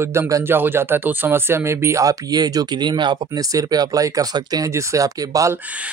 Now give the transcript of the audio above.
एकदम गंजा हो जाता है, तो उस समस्या में भी आप ये जो क्रीम है आप अपने सिर पे अप्लाई कर सकते हैं, जिससे आपके बाल।